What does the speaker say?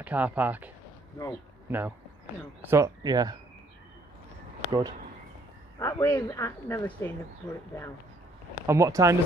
Car park? No. No. No. So, yeah. Good. We've never seen them put it down. And what time does